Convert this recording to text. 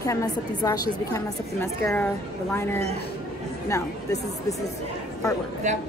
Can't mess up these lashes. We can't mess up the mascara, the liner. No, this is artwork.